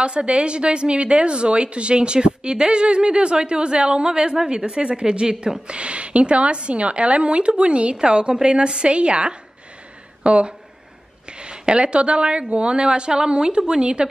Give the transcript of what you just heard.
Calça desde 2018, gente, e desde 2018 eu usei ela uma vez na vida, vocês acreditam? Então, assim, ó, ela é muito bonita, ó, eu comprei na C&A, ó. Ela é toda largona, eu acho ela muito bonita.